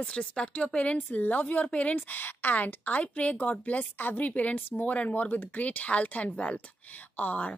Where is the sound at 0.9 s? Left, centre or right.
Left.